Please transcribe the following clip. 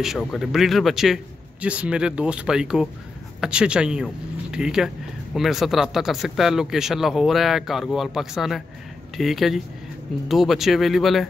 शौक करें ब्रीडर बच्चे जिस मेरे दोस्त भाई को अच्छे चाहिए हो, ठीक है, वो मेरे साथ राब्ता कर सकता है। लोकेशन लाहौर है, कार्गो आल पाकिस्तान है, ठीक है जी। दो बच्चे अवेलेबल हैं।